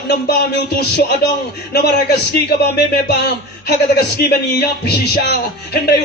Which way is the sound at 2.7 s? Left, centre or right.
Left.